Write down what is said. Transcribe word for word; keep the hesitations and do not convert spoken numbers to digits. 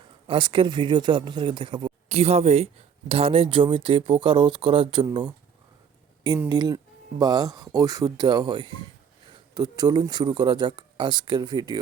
আজকের ভিডিওতে আপনাদেরকে দেখাবো কিভাবে ধানের জমিতে পোকা রোধ করার জন্য ইন্ডিল বা ওষুধ দেওয়া হয়। তো চলুন শুরু করা যাক আজকের ভিডিও।